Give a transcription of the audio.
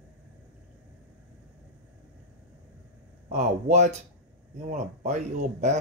Oh, what? You don't want to bite, you little bastard?